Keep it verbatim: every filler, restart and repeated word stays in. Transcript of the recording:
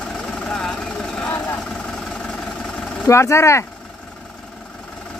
तू अडचा रे।